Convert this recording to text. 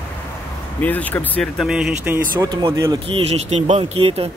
Mesa de cabeceira também a gente tem esse outro modelo aqui, a gente tem banqueta.